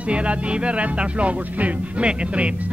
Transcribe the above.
I berättaren slagordsknut med ett rep.